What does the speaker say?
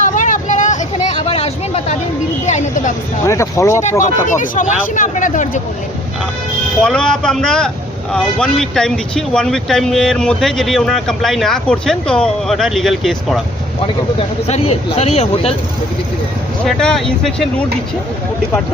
আবার আপনারা এখানে আবার আসবেন বা তাদের বিরুদ্ধে আইনত ব্যবস্থা মানে একটা follow up সেটা কতদিনের প্রোগ্রামটা কবে? সময়সীমা আপনারা ধার্য করলেন? ফলো আপ আমরা one week time দিচ্ছি। ওয়ান উইক টাইমের মধ্যে যদি ওনারা কমপ্লাই না করছেন, তো ওটা লিগ্যাল কেস করা। सर, ये होटल সেটা ইন্সপেকশন নোট দিচ্ছে ফুড ডিপার্টমেন্ট।